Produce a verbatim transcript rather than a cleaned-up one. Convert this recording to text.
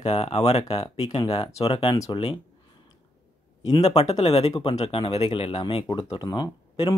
அவரைக்காய், பீக்கங்காய், சொரக்கான்னு சொல்லி இந்த பட்டத்தில் விதைப்பு பண்ணுறதுக்கான விதைகள் எல்லாமே கொடுத்துருந்தோம். பெரும்பாலும்.